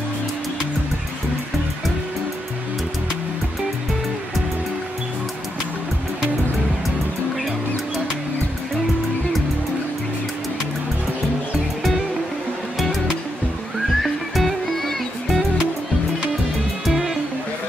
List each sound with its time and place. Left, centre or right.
14.0 s music: centre
16.8 s music: centre